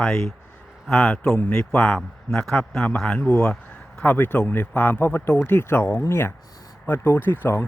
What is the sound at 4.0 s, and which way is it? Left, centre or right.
Speech, left.